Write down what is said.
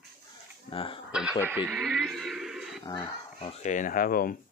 นะผมเปิดปิด โอเคนะครับผม